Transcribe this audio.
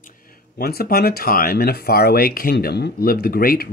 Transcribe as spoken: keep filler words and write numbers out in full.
Once upon a time, in a faraway kingdom, lived the great.